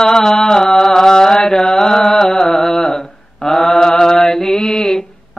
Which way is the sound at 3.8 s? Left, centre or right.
Left.